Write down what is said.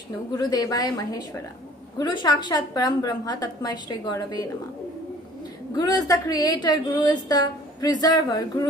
Guru Devaya Maheshwara. Guru Sakshat Param Brahma Tatmai Shri Gaurave Namah. Guru is the creator, Guru is the preserver, Guru